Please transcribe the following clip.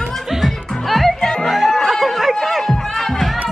Okay. Oh my god.